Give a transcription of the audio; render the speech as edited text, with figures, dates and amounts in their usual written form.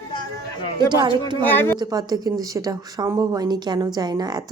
এটা আরেকটু ভালো হতে পারতো, কিন্তু সেটা সম্ভব হয়নি, কেন যায় না। এত।